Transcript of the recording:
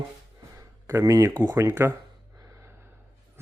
Така міні-кухонька.